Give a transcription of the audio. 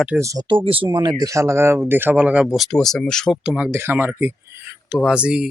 যত কিছু মানে দেখাবা লগা বস্তু আছে, মই সব তোমাক দেখাম আর কি। তো আজি।